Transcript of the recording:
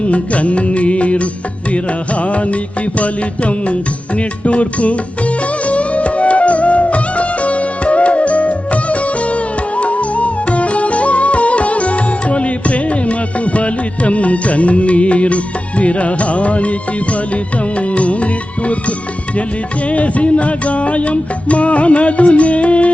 కన్నీరు, విరహానికి ఫలితం నిట్టూర్పు. తొలి ప్రేమకు ఫలితం కన్నీరు, విరహానికి ఫలితం నిట్టూర్పు. చెలి చేసిన గాయం మానదులే.